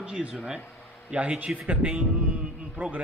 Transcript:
Rodízio, né? E a retífica tem um programa.